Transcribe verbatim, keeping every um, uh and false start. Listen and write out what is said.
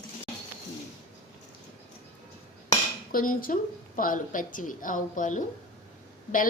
కొంచెం పాలు, పచ్చివి ఆవు పాలు, బెల్లం.